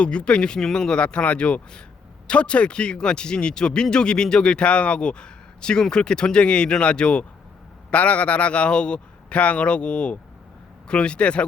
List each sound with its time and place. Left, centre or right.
0.0 s a man's voice: left